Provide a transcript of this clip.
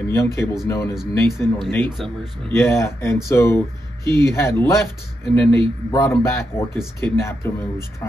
And young Cable's known as Nathan or Nate. Summers. Yeah, and so he had left, and then they brought him back. Orchis kidnapped him and was trying.